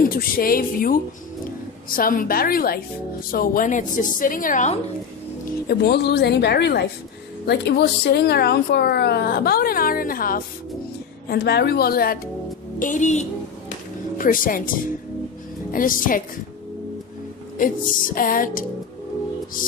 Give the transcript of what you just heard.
To save you some battery life. So when it's just sitting around, it won't lose any battery life. Like, it was sitting around for about an hour and a half, and the battery was at 80%. And just check, it's at